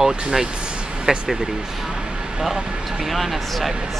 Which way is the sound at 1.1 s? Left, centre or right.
Right.